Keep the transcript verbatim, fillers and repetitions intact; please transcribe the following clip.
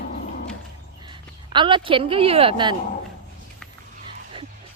เอารถเข็นก็อยู่แบบนั้น